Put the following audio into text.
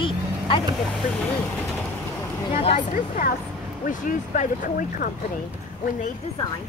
I think it's pretty neat. Now, guys, this house was used by the toy company when they designed.